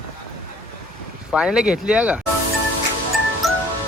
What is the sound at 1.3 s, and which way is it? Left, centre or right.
Speech, centre.